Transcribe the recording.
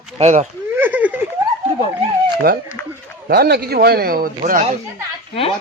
হ্যাঁ ধর ধর ধর না, কিছু ভয় নেই, ও ধরে আছে।